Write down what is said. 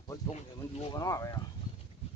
ฝนตกนี่มันอยู่กันเนาะไปเนาะ